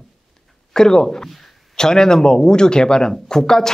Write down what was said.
그리고 전에는 뭐 우주 개발은 국가